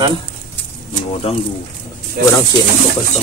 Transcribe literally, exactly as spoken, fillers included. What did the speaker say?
Kan? Godang dua. Godang ciek ni kosong.